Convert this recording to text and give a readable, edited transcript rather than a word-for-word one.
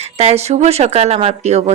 তাই শুভ সকাল আমার প্রিয়।